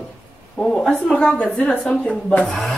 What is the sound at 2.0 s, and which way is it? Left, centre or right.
Speech, centre.